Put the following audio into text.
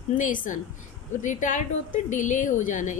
Retard होते delay हो जाना।